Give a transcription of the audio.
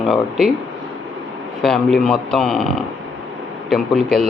కాబట్టి ఫ్యామిలీ మొత్తం టెంపుల్కి.